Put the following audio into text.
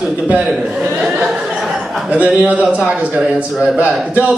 food competitor. And then, you know, Del Taco's got to answer right back. Del